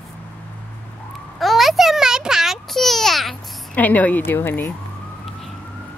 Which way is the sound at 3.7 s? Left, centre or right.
Left.